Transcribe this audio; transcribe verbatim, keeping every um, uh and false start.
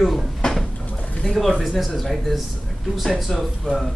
You, if you think about businesses, right, there's two sets of uh,